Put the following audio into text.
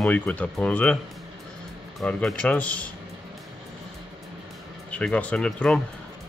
მოიკვეთა ფონზე. კარგად ჩანს. შეგახსენებთ, რომ